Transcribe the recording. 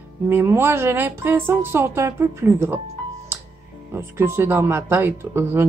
Mais moi, j'ai l'impression qu'ils sont un peu plus gras. Est-ce que c'est dans ma tête? Je